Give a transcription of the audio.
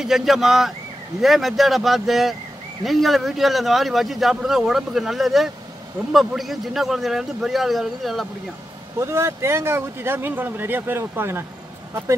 செஞ்சோமா இதே மெத்தடை பார்த்து நீங்களும் வீட்டுகளில் இந்த மாதிரி வச்சு சாப்பிடுங்க, உடம்புக்கு நல்லது, ரொம்ப பிடிக்கும். சின்ன குழந்தையிலேருந்து பெரிய ஆளுகளுக்கு நல்லா பிடிக்கும். பொதுவாக தேங்காய் ஊற்றி தான் மீன் குழம்பு நிறைய பேர் வைப்பாங்கண்ணா. அப்போ.